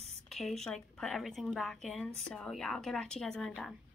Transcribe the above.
Cage, like put everything back in. So yeah, I'll get back to you guys when I'm done.